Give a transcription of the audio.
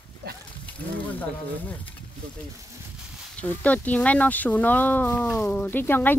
Tuaj ci nqaij noj su no, twb coj nqaij.